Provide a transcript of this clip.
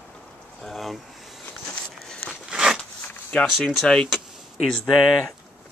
Gas intake is there.